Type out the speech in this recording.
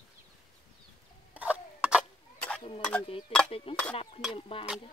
ធ្វើមើលនិយាយតិចតិចហ្នឹងស្ដាប់គ្នាមិនបានទេ។